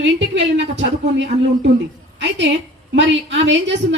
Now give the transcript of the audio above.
ఇంటికి వెళ్ళినాక చదువుకొని అని ఉంటుంది. అయితే మరి ఆమె ఏం చేస్తుంది?